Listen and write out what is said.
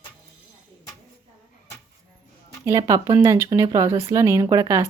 ఇలా పప్పును దంచుకునే ప్రాసెస్లో నేను కూడా కాస్త.